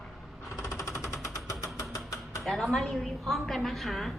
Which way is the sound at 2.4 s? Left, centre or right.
Centre.